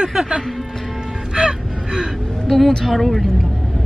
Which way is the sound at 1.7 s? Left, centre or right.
Centre.